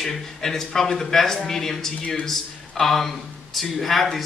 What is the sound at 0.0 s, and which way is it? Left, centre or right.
A man's voice, centre.